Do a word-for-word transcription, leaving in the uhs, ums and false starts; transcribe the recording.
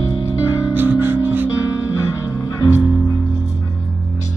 (no speech)